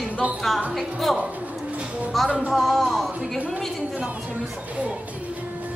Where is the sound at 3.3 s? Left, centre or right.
Right.